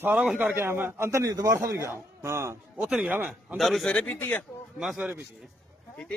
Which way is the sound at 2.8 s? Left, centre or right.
Centre.